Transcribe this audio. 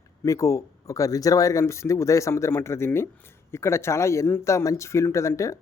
మీకు ఒక రిజర్వాయర్ కనిపిస్తుంది, ఉదయ సముద్రం అంటారు దీన్ని. ఇక్కడ చాలా ఎంత మంచి ఫీల్ ఉంటుందంటే.